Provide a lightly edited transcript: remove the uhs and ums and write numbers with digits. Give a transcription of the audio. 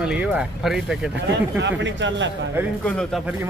मिल गई भाई, free ticket. अपनी चल रहा है। अरे इनको सोचा फ्री।